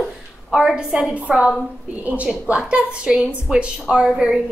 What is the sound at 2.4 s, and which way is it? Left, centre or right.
A woman's voice, centre.